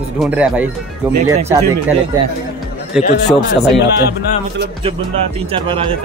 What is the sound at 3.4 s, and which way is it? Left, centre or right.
Speech, left.